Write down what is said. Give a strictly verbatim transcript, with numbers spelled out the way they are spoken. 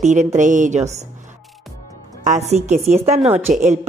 Entre ellos. Así que si esta noche el